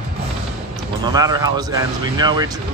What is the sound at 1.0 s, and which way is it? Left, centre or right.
Speech, centre.